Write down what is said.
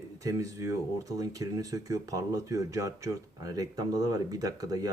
Temizliyor, ortalığın kirini söküyor, parlatıyor, cart curt. Hani reklamda da var ya, bir dakikada.